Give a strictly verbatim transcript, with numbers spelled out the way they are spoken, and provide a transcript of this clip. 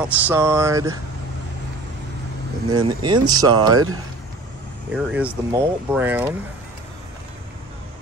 Outside, and then inside, here is the malt brown.